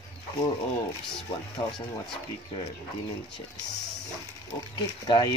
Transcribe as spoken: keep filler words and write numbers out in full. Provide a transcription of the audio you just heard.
four ohms, one thousand watt speaker, ten inches. Okay, kayo.